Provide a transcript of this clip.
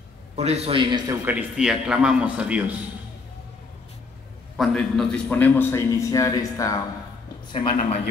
Por eso hoy en esta Eucaristía clamamos a Dios. Cuando nos disponemos a iniciar esta Semana Mayor,